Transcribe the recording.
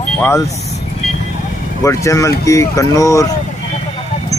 Falls, Godachinamalki, Kannur.